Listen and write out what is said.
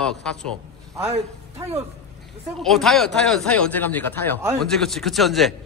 4초. 아이, 타이어 새거. 타이어 언제 갑니까? 타이어. 아니. 언제 교체? 교체 언제?